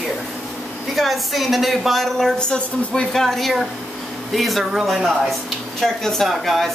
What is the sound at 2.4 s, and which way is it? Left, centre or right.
Speech, centre.